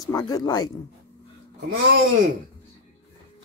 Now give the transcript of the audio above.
My good lighting. Come on.